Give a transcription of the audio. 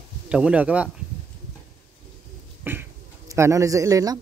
Trồng vẫn được các bạn. Và nó dễ lên lắm.